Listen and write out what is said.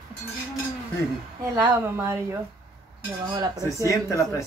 Helado, mamá, y yo. Me bajó la presión. Se siente la presión.